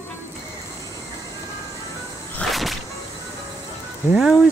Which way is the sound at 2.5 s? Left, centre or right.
Centre.